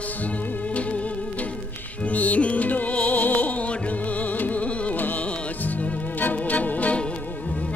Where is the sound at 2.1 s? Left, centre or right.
Left.